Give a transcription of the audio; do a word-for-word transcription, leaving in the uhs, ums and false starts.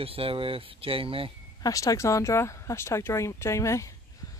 Just there with Jamie. Hashtag Zandra, hashtag Jamie.